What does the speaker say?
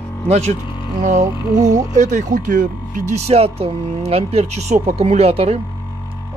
Значит, у этой хуки 50 ампер часов аккумуляторы.